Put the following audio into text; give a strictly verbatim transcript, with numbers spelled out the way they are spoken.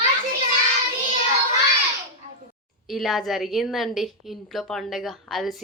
ఇలా జరిగిందండి ఇంట్లో పండగ. అలసి.